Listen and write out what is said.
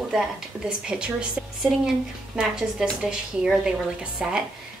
That this pitcher is sitting in matches this dish here. They were like a set.